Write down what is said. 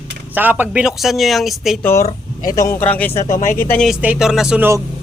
Saka pag binuksan nyo yung stator, itong crankcase na to, makikita nyo yung stator na sunog.